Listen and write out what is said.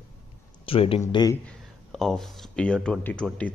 trading day of year 2023.